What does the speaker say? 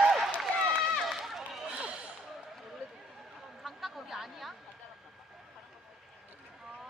강가 거기 아니야?